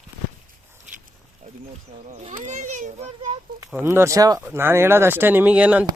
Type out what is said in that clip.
13,000, 14,000. ಒಂದು ವರ್ಷ ನಾನು ಹೇಳೋದಷ್ಟೇ ನಿಮಗೇನಂತ.